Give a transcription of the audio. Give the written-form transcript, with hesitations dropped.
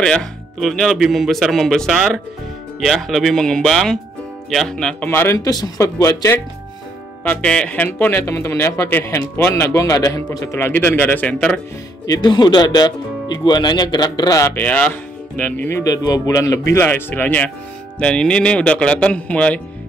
Ya, telurnya lebih membesar-membesar ya, lebih mengembang ya. Nah, kemarin tuh sempat gua cek pakai handphone ya teman-teman ya, pakai handphone. Nah, gua nggak ada handphone satu lagi dan nggak ada senter. Itu udah ada iguananya gerak-gerak ya. Dan ini udah 2 bulan lebih lah istilahnya. Dan ini nih udah kelihatan mulai.